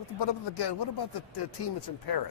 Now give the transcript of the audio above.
What about the team that's in Paris?